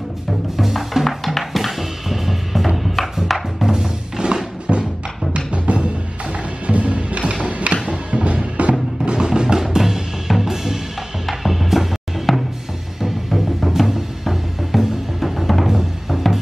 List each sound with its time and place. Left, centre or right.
0.6 s music: centre
1.0 s music: centre
1.4 s music: centre
3.6 s music: right
4.7 s music: right
5.3 s music: right
9.0 s music: right; by 16.3 s centre